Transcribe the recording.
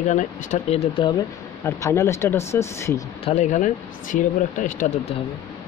এখানে স্টার এ দিতে হবে। আর ফাইনাল স্টেট হচ্ছে সি, তাহলে এখানে সির ওপর একটা স্টার দিতে হবে।